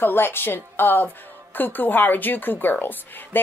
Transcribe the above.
Collection of Cuckoo Harajuku Girls. They